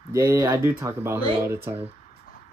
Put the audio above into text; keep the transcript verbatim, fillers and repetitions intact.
Yeah, yeah, I do talk about her all the time.